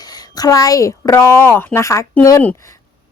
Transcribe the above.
ใครรอนะคะเงิน